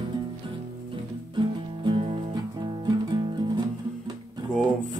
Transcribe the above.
Con.